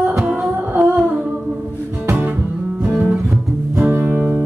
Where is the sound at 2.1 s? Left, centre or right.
Right.